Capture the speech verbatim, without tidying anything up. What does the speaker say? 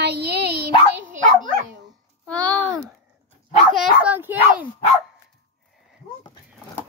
Yeah, he hit you. Oh. Okay, let's go, Kieran.